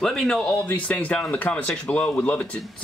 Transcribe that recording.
Let me know all of these things down in the comment section below. Would love it to